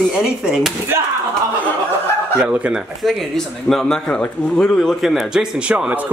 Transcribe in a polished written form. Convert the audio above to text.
Anything. You got to look in there. I feel like you're going to do something. No, I'm not going to, literally look in there. Jason, show him. It's cool.